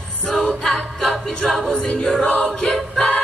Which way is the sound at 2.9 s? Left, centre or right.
Centre.